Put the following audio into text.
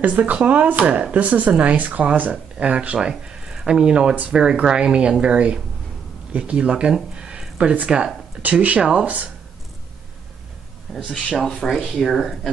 Is the closet. This is a nice closet, actually. I mean, you know, it's very grimy and very icky looking, but it's got two shelves. There's a shelf right here, and